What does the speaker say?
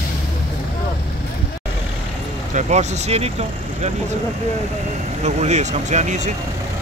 Të e parë se si jeni këto? Janë nisi. Në kur di, s'kam se janë nisi.